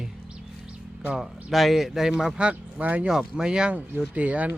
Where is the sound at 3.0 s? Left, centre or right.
Centre.